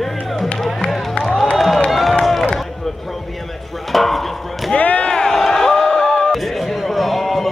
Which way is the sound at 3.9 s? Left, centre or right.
Centre.